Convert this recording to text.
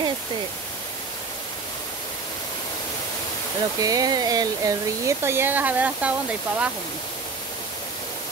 Lo que es el rillito, llegas a ver hasta dónde y para abajo.